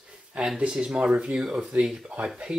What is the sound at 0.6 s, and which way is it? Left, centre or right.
Speech, centre.